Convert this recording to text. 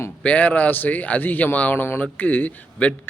பேராசை அதிகமானவனுக்கு.